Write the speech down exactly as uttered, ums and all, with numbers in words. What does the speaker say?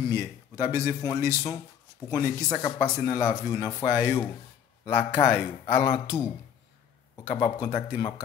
Limyè, ou ta bezwen fè yon leson pou konnen kisa k ap pase nan lavi w, nan fwaye w, lakay ou, alantou w, ou kapab kontakte m.